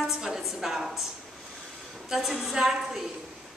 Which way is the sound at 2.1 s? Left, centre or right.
Centre.